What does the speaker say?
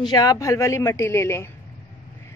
या भल वाली मट्टी ले लें।